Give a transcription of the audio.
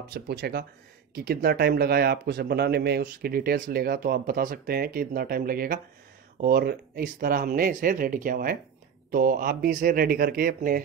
आपसे पूछेगा कि कितना टाइम लगा है आपको इसे बनाने में, उसकी डिटेल्स लेगा, तो आप बता सकते हैं कि इतना टाइम लगेगा। और इस तरह हमने इसे रेडी किया हुआ है। तो आप भी इसे रेडी करके अपने।